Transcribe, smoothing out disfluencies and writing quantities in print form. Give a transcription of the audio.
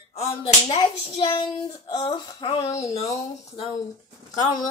The next gens, I don't really know, cause I don't.